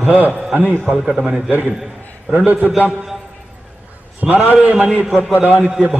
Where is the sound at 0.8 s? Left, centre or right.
Centre.